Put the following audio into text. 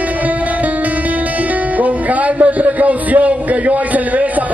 Con calma y precaución, que yo hay cerveza.